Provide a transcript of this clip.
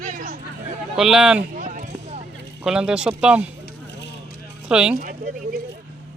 কল্যাণ, কল্যাণ থেকে সত্যম, থ্রোয়িং।